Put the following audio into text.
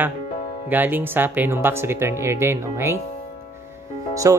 Galing sa plenum box, return air din, okay? So,